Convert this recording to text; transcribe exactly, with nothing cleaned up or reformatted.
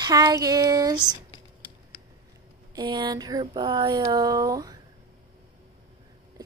Tag is and her bio.